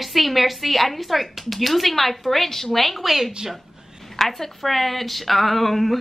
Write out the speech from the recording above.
Merci, merci. I need to start using my French language. I took French.